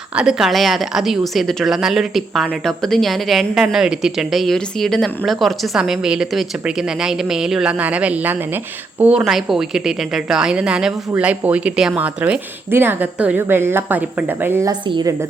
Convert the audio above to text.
അത് കളയാതെ അത് യൂസ് ചെയ്തിട്ടുള്ള നല്ലൊരു ടിപ്പാണ് കേട്ടോ. അപ്പോൾ ഇത് ഞാൻ രണ്ടെണ്ണം എടുത്തിട്ടുണ്ട്. ഈ ഒരു സീഡ് നമ്മൾ കുറച്ച് സമയം വെയിലത്ത് വെച്ചപ്പോഴേക്കും തന്നെ അതിന്റെ മേലെയുള്ള നനവെല്ലാം തന്നെ പൂർണ്ണമായി പോയി കിട്ടിയിട്ടുണ്ട് കേട്ടോ. അതിന്റെ നനവ് ഫുള്ളായി പോയി കിട്ടിയാൽ മാത്രമേ ഇതിനകത്തൊരു വെള്ള പരിപ്പുണ്ട്, വെള്ള സീഡുണ്ട്.